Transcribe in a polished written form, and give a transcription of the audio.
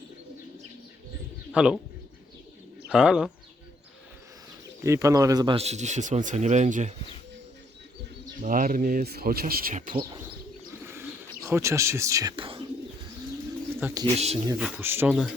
Halo? Halo? I panowie, zobaczcie, dzisiaj słońca nie będzie. Marnie jest, chociaż ciepło. Chociaż jest ciepło. Ptaki jeszcze nie wypuszczone.